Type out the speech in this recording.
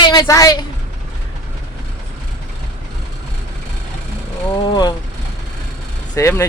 ไม่ใช่ โอ้ เสมเลย